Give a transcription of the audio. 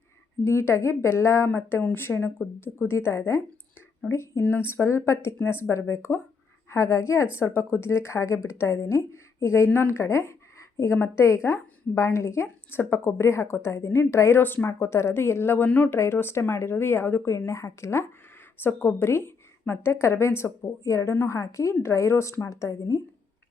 ನೀಟಾಗಿ ಬೆಲ್ಲ ಮತ್ತು ಹುಣಸೆಹಣ್ಣು ಕುದೀತಾ ಇದೆ ನೋಡಿ. ಇನ್ನೊಂದು ಸ್ವಲ್ಪ ತಿಕ್ನೆಸ್ ಬರಬೇಕು, ಹಾಗಾಗಿ ಅದು ಸ್ವಲ್ಪ ಕುದಿಲಿಕ್ಕೆ ಹಾಗೆ ಬಿಡ್ತಾಯಿದ್ದೀನಿ. ಈಗ ಇನ್ನೊಂದು ಕಡೆ ಈಗ ಮತ್ತೆ ಈಗ ಬಾಣಲಿಗೆ ಸ್ವಲ್ಪ ಕೊಬ್ಬರಿ ಹಾಕೋತಾ ಇದ್ದೀನಿ. ಡ್ರೈ ರೋಸ್ಟ್ ಮಾಡ್ಕೋತಾ ಇರೋದು, ಎಲ್ಲವನ್ನೂ ಡ್ರೈ ರೋಸ್ಟೇ ಮಾಡಿರೋದು, ಯಾವುದಕ್ಕೂ ಎಣ್ಣೆ ಹಾಕಿಲ್ಲ. ಸೊ ಕೊಬ್ಬರಿ ಮತ್ತು ಕರಿಬೇವಿನ ಸೊಪ್ಪು ಎರಡನ್ನೂ ಹಾಕಿ ಡ್ರೈ ರೋಸ್ಟ್ ಮಾಡ್ತಾಯಿದ್ದೀನಿ.